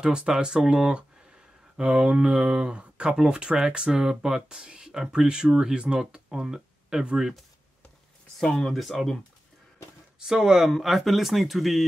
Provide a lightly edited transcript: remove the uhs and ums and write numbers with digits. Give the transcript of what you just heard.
Style solo on a couple of tracks, but I'm pretty sure he's not on every song on this album. So I've been listening to the